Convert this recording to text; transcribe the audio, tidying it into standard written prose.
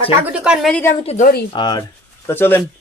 কাকুটি কান মেদিটা আমি একটু ধরি। আর তো চলেন।